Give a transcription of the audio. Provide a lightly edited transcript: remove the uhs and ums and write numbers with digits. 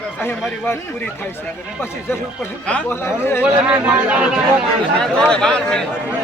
અહીંયા મારી વાત પૂરી થાય છે. પછી જરૂર પડે તો બોલાવીએ.